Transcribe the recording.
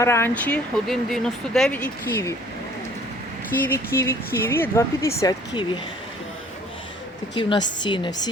Аранчі 1,99 і ківі. Ківі, ківі, ківі, 2,50 ківі. Такі у нас ціни. Всі.